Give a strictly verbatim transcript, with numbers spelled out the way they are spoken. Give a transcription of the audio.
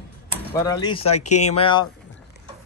But at least I came out.